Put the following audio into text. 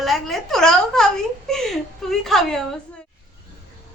লাগলে তোরাও খাবি, তুই খাবি অবশ্যই।